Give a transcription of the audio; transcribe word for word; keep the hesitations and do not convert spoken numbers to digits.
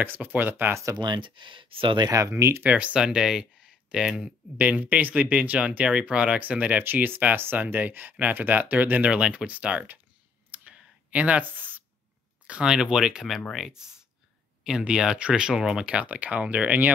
Before the Fast of Lent. So they'd have Meatfare Sunday, then bin, basically binge on dairy products, and they'd have Cheese Fast Sunday, and after that, their, then their Lent would start. And that's kind of what it commemorates in the uh, traditional Roman Catholic calendar. And yeah,